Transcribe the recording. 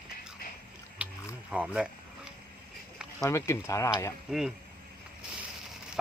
หอมด้วย มันไม่กลิ่นสาหร่ายอ่ะ อืม